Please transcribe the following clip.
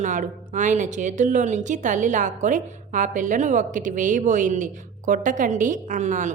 ఆయన చేతుల్లో నుంచి తల్లి లాక్కొని ఆ పిల్లను ఒక్కటి వేయబోయింది. కొట్టకండి అన్నాను.